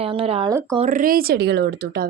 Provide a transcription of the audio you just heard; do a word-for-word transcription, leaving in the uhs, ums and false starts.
ഒരാൾ കുറേ ചെടികൾ കൊടുത്തു കേട്ടോ.